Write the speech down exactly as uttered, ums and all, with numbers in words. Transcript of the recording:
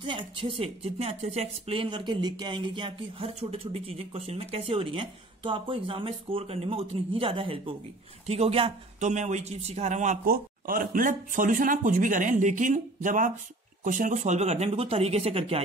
जितने अच्छे से जितने अच्छे से एक्सप्लेन करके लिख के आएंगे कि आपकी हर छोटी छोटी चीजें क्वेश्चन में कैसे हो रही हैं, तो आपको एग्जाम में स्कोर करने में उतनी ही ज्यादा हेल्प होगी। ठीक हो गया, तो मैं वही चीज सिखा रहा हूँ आपको। और मतलब सॉल्यूशन आप कुछ भी करें, लेकिन जब आप क्वेश्चन को सॉल्व करते हैं बिल्कुल तरीके से करके आइए।